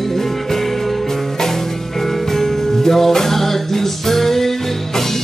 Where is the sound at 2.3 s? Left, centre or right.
Centre.